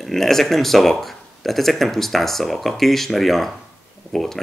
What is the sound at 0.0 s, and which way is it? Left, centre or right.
Speech, centre.